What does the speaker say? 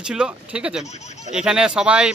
ছিল, ঠিক আছে, এখানে সবাই।